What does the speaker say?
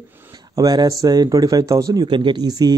Whereas in 25,000 you can get EC.